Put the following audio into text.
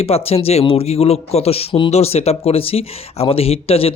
পাচ্ছেন যে মুরগিগুলো কত সুন্দর সেট করেছি। আমাদের হিটটা যেহেতু।